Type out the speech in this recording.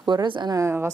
والرز أنا.